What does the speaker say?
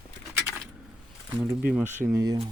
На любі машини є.